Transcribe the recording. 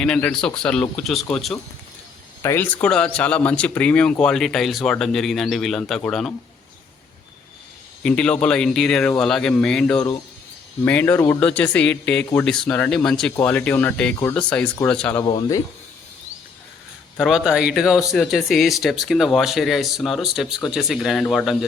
Main entrance ఒకసారి look చూసుకోవచ్చు. Tiles కూడా చాలా మంచి premium quality tiles వాడడం జరిగిందండి వీళ్ళంతా కూడాను. ఇంటి లోపల ఇంటీరియర్, అలాగే main door wood వచ్చేసి టేక్ వుడ్ ఇస్తున్నారండి. మంచి క్వాలిటీ ఉన్న teak wood, size కూడా చాలా బాగుంది. తర్వాత ఇటుగా వస్తే వచ్చేసి స్టెప్స్ కింద వాష్ ఏరియా ఇస్తున్నారు. స్టెప్స్కి వచ్చేసి గ్రానైట్ వాడడం.